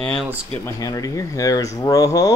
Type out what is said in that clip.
And let's get my hand ready here. There's Rojo.